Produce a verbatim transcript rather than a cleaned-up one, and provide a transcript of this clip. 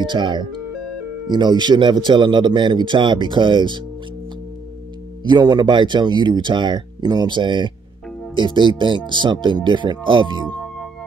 Retire. You know, you should never tell another man to retire because you don't want nobody telling you to retire. You know what I'm saying? If they think something different of you.